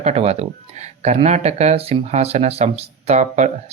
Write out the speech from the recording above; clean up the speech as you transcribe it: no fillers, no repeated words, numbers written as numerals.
ಪ್ರಕಟವಾದವು. ಕರ್ನಾಟಕ ಸಿಂಹಾಸನ.